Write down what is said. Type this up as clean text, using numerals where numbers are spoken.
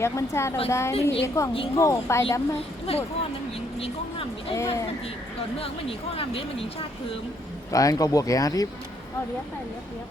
ยกมันชาเราได้นี่ไอ้ของโม่ไปดำมา มันข้อนั้นหญิงข้องน้ำเอ้ยมันที่ตอนเมืองมันหญิงข้อน้ำเบี้ยมันหญิงชาติเพิ่ม การก็บวกแค่50 เอาเรียกไปเรียกเรียก